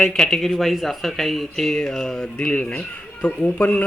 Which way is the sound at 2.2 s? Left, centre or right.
Centre.